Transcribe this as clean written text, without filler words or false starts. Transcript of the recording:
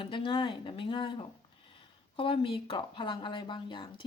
อนจะง่ายแต่ไม่ง่ายหรอก เพราะว่ามีเกราะพลังอะไรบางอย่างที่